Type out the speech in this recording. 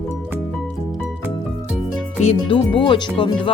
Під дубочком два.